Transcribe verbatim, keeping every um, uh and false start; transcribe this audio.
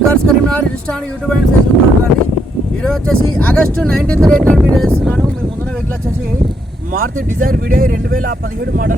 Cars Karimnagar Insta, YouTube and Facebook అండి. ఈరోజు వచ్చేసి August nineteenth date నాడు వీడియో చేస్తున్నాను. మీ ముందున్న వెహికల్ వచ్చేసి మారుతి డిజైర్ వీడిఐ, రెండు వేల పదిహేడు మోడల్.